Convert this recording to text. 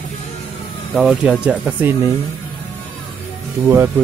Kalau diajak ke sini dua.